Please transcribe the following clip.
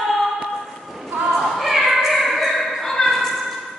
Here, here, here, over.